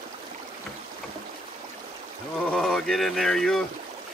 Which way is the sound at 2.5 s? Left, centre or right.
Centre.